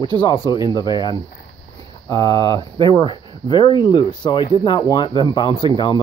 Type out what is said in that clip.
Which is also in the van. They were very loose, so I did not want them bouncing down the